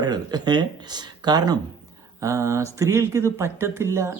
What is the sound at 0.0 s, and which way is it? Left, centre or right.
Speech, centre.